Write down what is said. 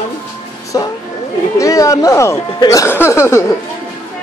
So, yeah, I know.